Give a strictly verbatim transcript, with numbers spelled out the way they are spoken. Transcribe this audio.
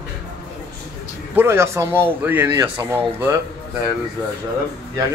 Bura Yasamaldır, yeni Yasamaldır, dəyərli izləyicilərim. Yəqin.